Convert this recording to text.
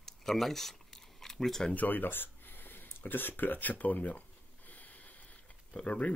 They're nice. Really enjoy this. I just put a chip on there. But they're really